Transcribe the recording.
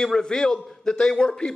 Revealed that they were people.